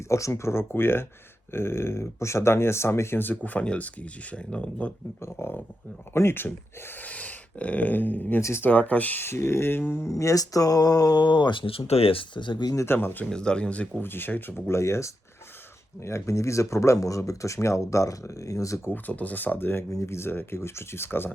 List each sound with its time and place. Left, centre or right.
0.1 s speech: left; by 4.9 s centre
5.2 s speech: left
7.0 s speech: left
8.4 s speech: left
8.6 s speech: left
9.2 s speech: left
10.1 s speech: left
12.9 s speech: left
13.3 s speech: centre
14.0 s speech: left
14.7 s speech: left
18.9 s speech: left
19.9 s speech: left